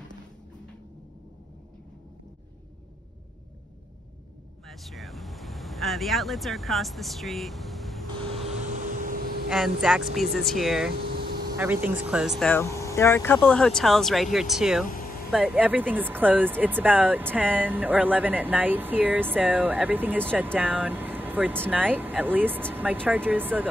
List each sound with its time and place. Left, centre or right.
4.6 s speech: centre
8.1 s vehicle: right
9.5 s speech: centre
10.9 s air conditioning: right
11.6 s speech: centre